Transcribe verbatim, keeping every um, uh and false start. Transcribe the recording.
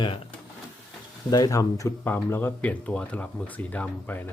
ได้ทำชุดปั๊มแล้วก็เปลี่ยนตัวตลับหมึกสีดำไปนะ